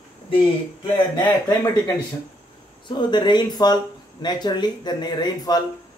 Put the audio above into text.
The climatic condition. So the rainfall, naturally the rainfall.